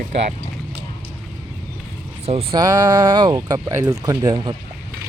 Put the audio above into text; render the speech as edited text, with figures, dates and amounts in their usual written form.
ยากาศ เช้าๆกับไอ้หลุดคนเดิมครับ